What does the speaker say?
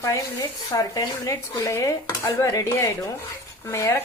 5 minutes R 10 மினிட்ஸ்க்குள்ளேயே halwa ready ஆகிடும். நம்ம.